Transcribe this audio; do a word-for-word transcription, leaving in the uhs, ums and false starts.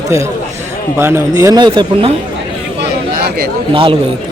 అయితే బాగానే ఉంది. ఎన్నో అయితే ఇప్పుడు? నాలుగు అయితే.